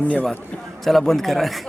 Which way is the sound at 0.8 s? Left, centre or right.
Centre.